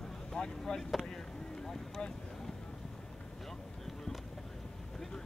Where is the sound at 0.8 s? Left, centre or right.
Centre.